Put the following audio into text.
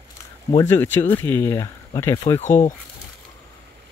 Muốn dự trữ thì có thể phơi khô.